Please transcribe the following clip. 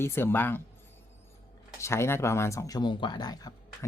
รี่เสื่อมบ้าง ใช้น่าจะประมาณ 2 ชั่วโมงกว่าได้ครับ